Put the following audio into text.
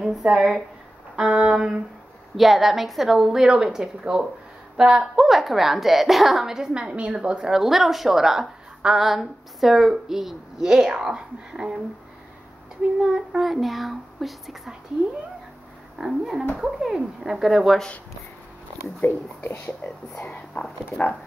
So, yeah, that makes it a little bit difficult, but we'll work around it. It just might mean the vlogs are a little shorter. So yeah, I'm doing that right now, which is exciting. Yeah, and I'm cooking, and I've got to wash these dishes after dinner.